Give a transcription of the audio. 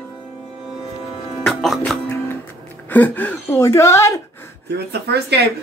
Oh my god! Dude, it's the first game.